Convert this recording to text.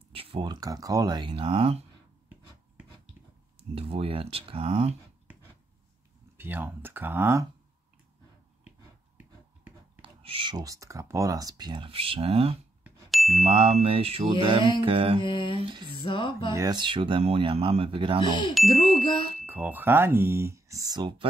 Czwórka kolejna. Dwójeczka. Piątka. Szóstka po raz pierwszy. Mamy siódemkę. Pięknie. Zobacz. Jest siódemunia, mamy wygraną. Druga. Kochani, super.